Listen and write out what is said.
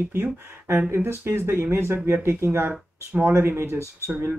GPU, and in this case the image that we are taking are smaller images, so we'll